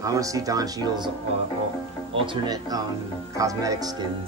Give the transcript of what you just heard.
I want to see Don Cheadle's alternate cosmetic skins.